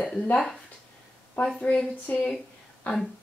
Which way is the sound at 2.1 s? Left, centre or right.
Left.